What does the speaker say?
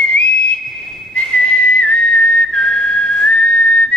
(no speech)